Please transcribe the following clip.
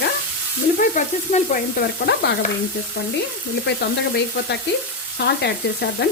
ఉల్లిపాయ పచ్చి స్మెల్ పోయేంత వరకు కూడా బాగా వేయించేసుకోండి. ఉల్లిపాయ తొందరగా వేగిపోతాకి సాల్ట్ యాడ్ చేసేద్దాం.